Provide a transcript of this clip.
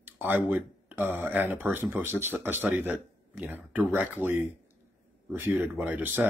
I would, and a person posted a study that, you know, directly refuted what I just said.